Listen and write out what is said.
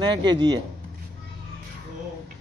के जी है?